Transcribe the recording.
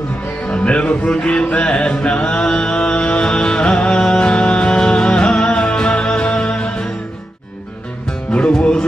I'll never forget that night. But it was.